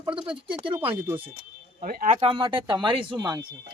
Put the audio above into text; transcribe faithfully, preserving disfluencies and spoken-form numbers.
પડે તો પછી કે- કેટલું પાણી જતું હશે? હવે આ કામ માટે તમારી શું માંગ છે?